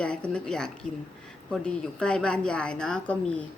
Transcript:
ยายก็นึกอยากกิน พอดีอยู่ใกล้บ้านยายเนาะก็มี